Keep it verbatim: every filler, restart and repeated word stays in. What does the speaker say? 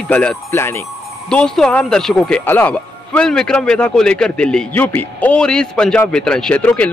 गलत प्लानिंग। दोस्तों, आम दर्शकों के अलावा फिल्म विक्रम वेधा को लेकर दिल्ली, यूपी और ईस्ट पंजाब वितरण क्षेत्रों के।